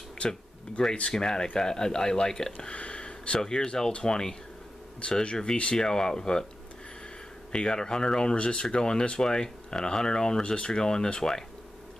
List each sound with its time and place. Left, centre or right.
0.3 s speech: left
3.4 s speech: left
5.2 s speech: left
7.5 s speech: left
8.4 s speech: left